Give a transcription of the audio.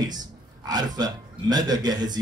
عارفة مدى جاهزية.